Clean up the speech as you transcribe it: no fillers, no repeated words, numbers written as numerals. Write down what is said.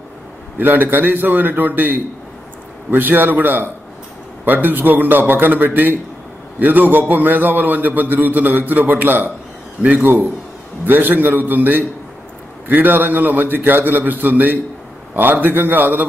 ఇలాంటి కనీసమైనటువంటి విషయాలు కూడా పట్టించుకోకుండా పక్కన పెట్టి ఏదో గొప్ప మేధావులు అని చెప్పని తిరుగుతున్న వ్యక్తుల పట్ల మీకు ద్వేషం కలుగుతుంది. క్రీడారంగంలో మంచి ఖ్యాతి లభిస్తుంది. ఆర్థికంగా అదనపు.